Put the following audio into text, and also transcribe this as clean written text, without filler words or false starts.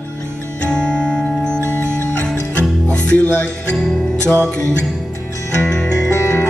I feel like talking.